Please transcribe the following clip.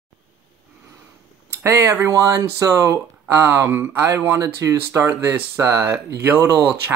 Hey everyone, so I wanted to start this Yodel